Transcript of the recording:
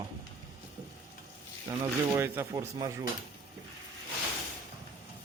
Це називається форс-мажор.